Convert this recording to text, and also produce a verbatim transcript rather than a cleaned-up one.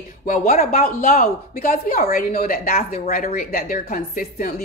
Well, what about love? Because we already know that that's the rhetoric that they're consistently